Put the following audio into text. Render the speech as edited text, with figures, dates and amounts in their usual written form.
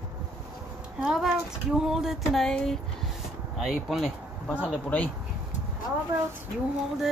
How about you hold it today? Ahí, ponle, pásale por ahí. How about you hold it?